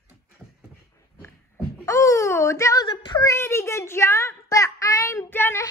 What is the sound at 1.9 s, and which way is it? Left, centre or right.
A child's voice, centre.